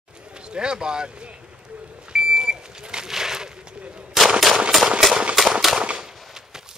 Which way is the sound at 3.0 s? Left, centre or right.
Centre.